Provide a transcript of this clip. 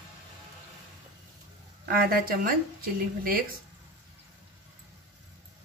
आधा चम्मच chilli flakes.